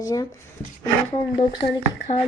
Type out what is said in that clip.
Ondan sonra 92K.